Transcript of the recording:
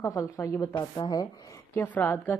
का फ़लसफ़ा ये बताता है कि अफराद का।